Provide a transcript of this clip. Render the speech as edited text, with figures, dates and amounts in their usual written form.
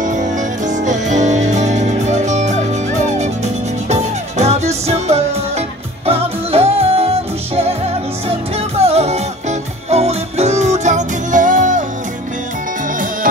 Here to stay. Now December found the love we shared in September. Only blue talking love remember.